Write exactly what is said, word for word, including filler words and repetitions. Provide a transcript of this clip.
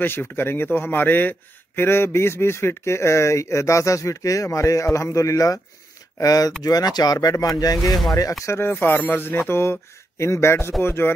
पे शिफ्ट करेंगे। तो हमारे फिर बीस बीस फीट के, दस दस फीट के हमारे अल्हम्दुलिल्लाह जो है ना चार बेड बन जाएंगे। हमारे अक्सर फार्मर्स ने तो इन बेड्स को जो है।